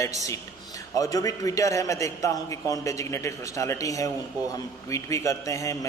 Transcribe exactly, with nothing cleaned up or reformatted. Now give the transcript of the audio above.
That's it. और जो भी ट्विटर है, मैं देखता हूँ कि कौन डेजिग्नेटेड पर्सनालिटी है, उनको हम ट्वीट भी करते हैं। मैं।